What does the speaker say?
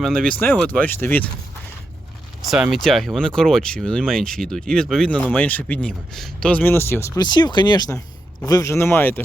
Навісне, от бачите, від самі тяги, вони коротші, вони менші йдуть. І відповідно, ну, менше підніме. То з мінусів. З плюсів, звісно, ви вже не маєте.